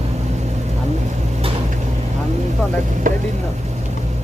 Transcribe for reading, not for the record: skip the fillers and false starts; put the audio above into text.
Hẳn con đấy đinh rồi.